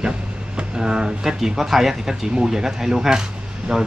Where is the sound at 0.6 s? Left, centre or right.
Centre.